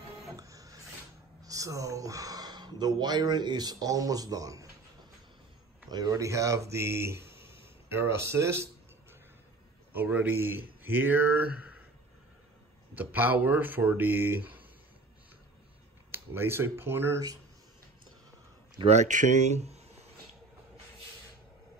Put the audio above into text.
So the wiring is almost done. I already have the air assist already here, the power for the laser pointers, drag chain.